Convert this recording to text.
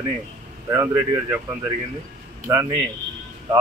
అని రేవంత్ రెడ్డి గారు చెప్పడం జరిగింది. దాన్ని